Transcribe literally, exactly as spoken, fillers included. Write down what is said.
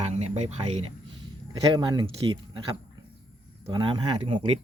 างเนี่ยใบไผ่เนี่ย ใช้ประมาณ หนึ่ง ขีดนะครับ ต่อน้ำห้าถึงหกลิตร